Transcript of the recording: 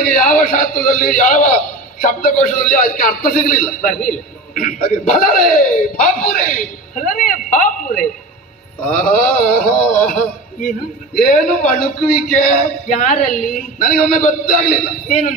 ಯಾವ ಶಾಸ್ತ್ರದಲ್ಲಿ ಯಾವ ಶಬ್ದಕೋಶದಲ್ಲಿ ಅದಕ್ಕೆ ಅರ್ಥ ಸಿಗಲಿಲ್ಲ. ಬರ್ಲಿಲ್ಲ. ಹಾಗೆ ಭಲರೇ ಬಾಪುರೇ, ಭಲರೇ ಬಾಪುರೇ. ಆಹಾ, ಆಹಾ, ಆಹಾ. ಏನು ಏನು ಬಳುಕುವಿಕೆ ಯಾರಲ್ಲಿ? ನನಗೊಮ್ಮೆ ಗೊತ್ತಾಗ್ಲಿಲ್ಲ. ಏನು?